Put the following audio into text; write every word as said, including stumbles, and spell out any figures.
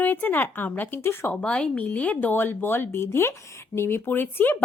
রয়েছেন, আর আমরা কিন্তু সবাই মিলে দল বল বেঁধে নেমে পড়েছি।